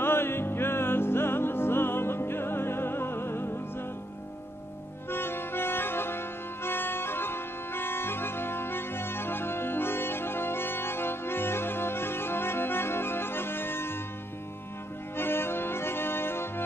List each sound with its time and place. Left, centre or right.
0.0 s music: left
5.1 s music: left
15.1 s accordion: left